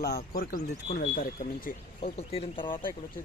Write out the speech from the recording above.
కోరికలను తెచ్చుకొని వెళ్తారు. ఇక్కడ నుంచి కోరికలు తీరిన తర్వాత ఇక్కడ వచ్చి.